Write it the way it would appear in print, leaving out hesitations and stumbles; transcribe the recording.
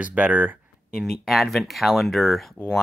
Better in the Advent Calendar.